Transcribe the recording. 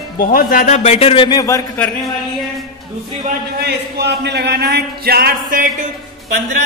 बहुत ज़्यादा better way में वर्क करने वाली है। दूसरी बात जो है, इसको आपने लगाना है 4 सेट 15।